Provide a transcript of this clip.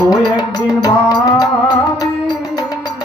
একদিন ভাবি।